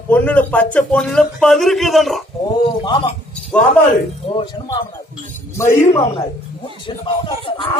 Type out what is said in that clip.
பொண்ணுல பச்சை பொண்ணுல பதிருக்குதுன்றான். ஓ மாமா கோபாலு. ஓ சின்ன மாமனார். மயிர் மாமனார். சின்ன மாமனார்.